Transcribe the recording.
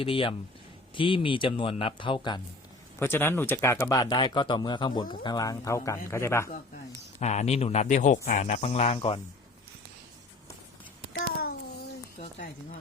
เหลี่ยมที่มีจำนวนนับเท่ากัน เพราะฉะนั้นหนูจะกากบาทได้ก็ต่อเมื่อข้างบนกับข้างล่างเท่ากันเข้าใจปะ กอไก่ นี่หนูนับได้6นับข้างล่างก่อน ก็ กอไก่ถึง